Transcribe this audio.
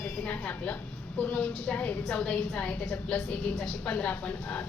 पद्धतीने आहे आपलं. पूर्ण उंची जी आहे ती 14 इंच आहे, त्याच्यात प्लस 1 इंच अशी 15 आपण.